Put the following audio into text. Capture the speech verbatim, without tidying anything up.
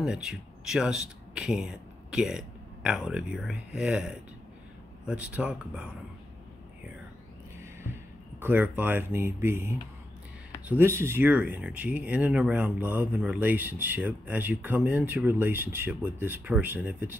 That you just can't get out of your head. Let's talk about them here. Clarify if need be. So this is your energy in and around love and relationship as you come into relationship with this person. If it's